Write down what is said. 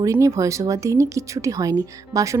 করিনি, voice over দিইনি, কিচ্ছুটি হয়নি। বাসন।